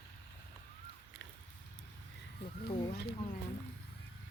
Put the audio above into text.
หลวงปู่วาดห้องน้ำ